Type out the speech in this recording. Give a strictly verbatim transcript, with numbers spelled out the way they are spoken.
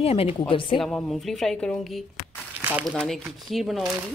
है मैंने कुकर से। अलावा मूंगफली फ्राई करूँगी, साबूदाने की खीर बनाऊँगी।